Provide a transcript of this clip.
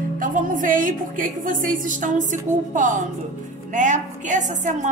Então vamos ver aí por que que vocês estão se culpando, né? Porque essa semana